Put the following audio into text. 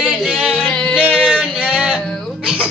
No, no, no.